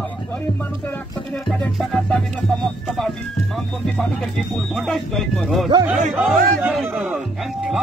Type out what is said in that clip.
গরিব মানুষের 100 দিনের কাজের টাকার দাবিতে সমস্ত পার্টি বামপন্থী পার্টিদের বিপুল ভোটে জয় করুন।